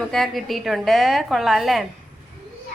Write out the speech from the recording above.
നമുക്ക് കിട്ടിയിട്ടുണ്ട്. കൊള്ളാം അല്ലേ?